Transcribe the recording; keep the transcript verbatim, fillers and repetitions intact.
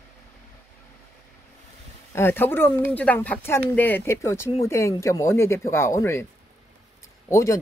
어, 더불어민주당 박찬대 대표 직무대행 겸 원내대표가 오늘 오전